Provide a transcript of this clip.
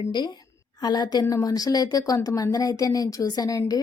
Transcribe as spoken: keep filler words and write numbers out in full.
అలా తిన్న మనుషులైతే కొంతమందిని అయితే నేను చూశానండి.